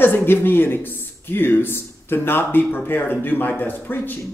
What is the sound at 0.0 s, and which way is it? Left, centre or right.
Speech, left.